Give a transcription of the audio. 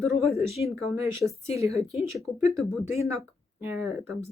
Здорова жінка, у неї зараз цілі геть інші, купити будинок, там,